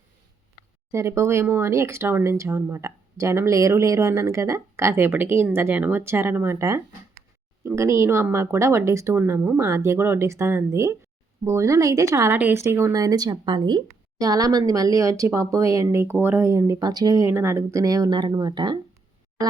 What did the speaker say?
సరిపోవేమో అని ఎక్స్ట్రా వండించామన్నమాట. జనం లేరు లేరు అన్నాను కదా, కాసేపటికి ఇంత జనం వచ్చారనమాట. ఇంకా నేను అమ్మ కూడా వడ్డిస్తూ ఉన్నాము. మా ఆద్య కూడా వడ్డిస్తానంది. భోజనాలు అయితే చాలా టేస్టీగా ఉన్నాయని చెప్పాలి. చాలామంది మళ్ళీ వచ్చి పప్పు వేయండి, కూర వేయండి, పచ్చడి వేయండి అని అడుగుతూనే ఉన్నారనమాట.